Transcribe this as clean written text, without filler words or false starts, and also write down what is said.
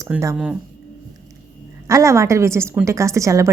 వేసుకుందాము. అలా వాటర్ వేసేసుకుంటే కాస్త చల్లబడి.